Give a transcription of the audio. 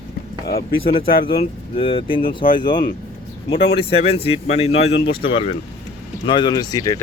পিছনে 4 জন, 3 জন, 6 জন, মোটামুটি 7 সিট, মানে 9 জন বসতে পারবেন, 9 জনের সিট এটা।